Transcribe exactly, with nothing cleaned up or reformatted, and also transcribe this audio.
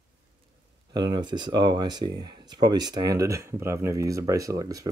I don't know if this, oh, I see. It's probably standard, but I've never used a bracelet like this before.